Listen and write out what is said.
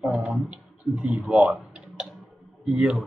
On the wall, ये हो।